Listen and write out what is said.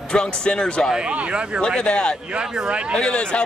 Drunk sinners are. Hey, you have your right Look at that. You have your right. Look at this. How